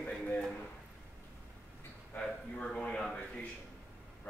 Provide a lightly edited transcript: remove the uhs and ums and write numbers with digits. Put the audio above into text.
Thing then that you are going on vacation.